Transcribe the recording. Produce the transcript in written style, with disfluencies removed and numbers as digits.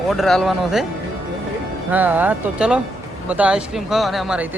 Order આલવાનો છે. હા, તો ચલો બધા આઈસ્ક્રીમ ખાઓ અને અમારે.